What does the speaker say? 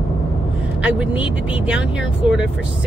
I would need to be down here in Florida for